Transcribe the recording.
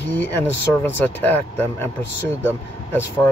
He and his servants attacked them and pursued them as far